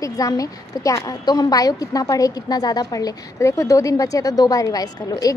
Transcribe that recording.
Exam में, तो हम बायो कितना पढ़े, कितना ज़्यादा पढ़ ले। तो देखो 2 दिन बचे तो 2 बार रिवाइज कर लो। एक।